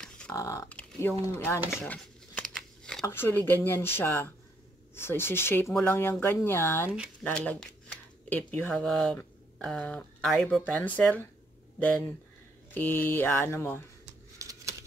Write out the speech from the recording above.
Yung ano siya. Actually, ganyan siya. So, isi-shape mo lang yung ganyan. If you have a eyebrow pencil, then, ano mo.